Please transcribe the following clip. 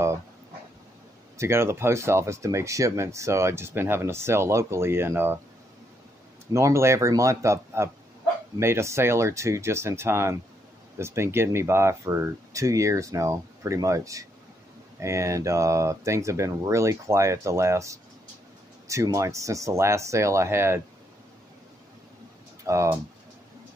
To go to the post office to make shipments, so I've just been having to sell locally. And normally every month I've made a sale or two just in time that's been getting me by for 2 years now, pretty much. And things have been really quiet the last 2 months since the last sale I had.